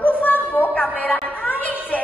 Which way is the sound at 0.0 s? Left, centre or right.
Left.